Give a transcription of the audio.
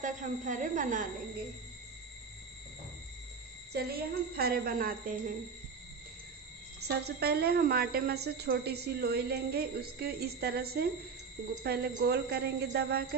तक हम फरे बना लेंगे। चलिए हम फरे बनाते हैं। सबसे पहले हम आटे में से छोटी सी लोई लेंगे, उसके इस तरह से पहले गोल करेंगे दबाकर।